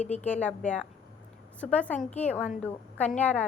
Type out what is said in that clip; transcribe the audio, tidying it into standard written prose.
ವೇದಿಕೆ ಲಭ್ಯ. ಶುಭ ಸಂಖ್ಯೆ 1. ಕನ್ಯಾ ರಾಶಿ.